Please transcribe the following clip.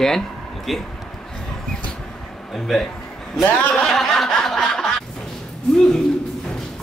Kan? Okay. I'm back.